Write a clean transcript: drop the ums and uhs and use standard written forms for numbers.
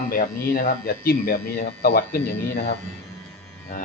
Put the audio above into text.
แบบนี้นะครับ อย่าจิ้มแบบนี้นะครับ ตวัดขึ้นอย่างนี้นะครับ